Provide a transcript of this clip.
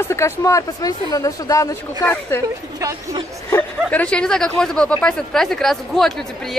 Просто кошмар, посмотрите на нашу Даночку, как ты? Короче, я не знаю, как можно было попасть на этот праздник, раз в год люди приехали.